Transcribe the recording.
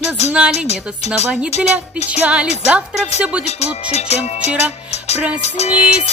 Знали, нет оснований для печали, завтра все будет лучше, чем вчера. Проснись.